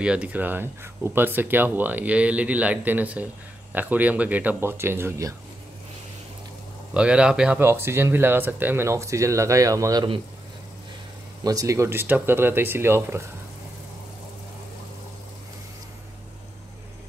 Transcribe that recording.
दिख रहा है। ऊपर से क्या हुआ, ये LED light देने से एक्वेरियम का गेटअप बहुत चेंज हो गया। वगैरह आप यहाँ पे ऑक्सीजन भी लगा सकते हैं। मैंने ऑक्सीजन लगाया मगर मछली को डिस्टर्ब कर रहा था इसीलिए ऑफ रखा।